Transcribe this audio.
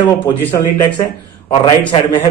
वो positional index है और राइट साइड में है।